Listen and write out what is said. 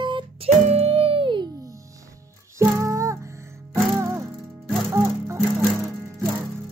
Yeah. Oh, oh, oh, oh, yeah.